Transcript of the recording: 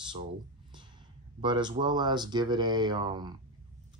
Sole, but as well as give it a